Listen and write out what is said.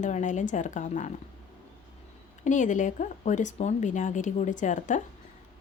വേണേലും ചേർക്കാവുന്നതാണ്. ഇനി ഇതിലേക്ക് ഒരു സ്പൂൺ വിനാഗിരി കൂടി ചേർത്ത്.